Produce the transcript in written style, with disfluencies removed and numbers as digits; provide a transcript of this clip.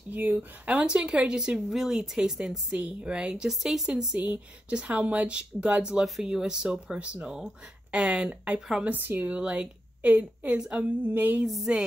I want to encourage you to really taste and see, right? Just taste and see just how much God's love for you is so personal. And I promise you, like, it is amazing.